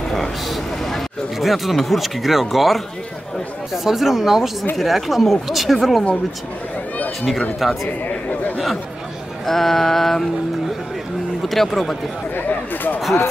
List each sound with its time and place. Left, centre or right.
0.1 s speech: centre
7.6 s speech: centre
9.5 s speech: centre
11.4 s speech: centre
12.4 s a sound: left